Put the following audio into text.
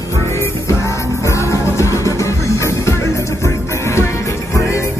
Freak flag fly. One more time, let your freak, let your freak, freak, freak.